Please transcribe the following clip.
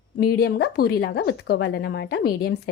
మీడియంగా పూరిలాగా ఒత్తుకోవాలన్నమాట. మీడియం.